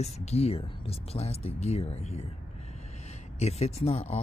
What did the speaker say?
This gear, this plastic gear right here, if it's not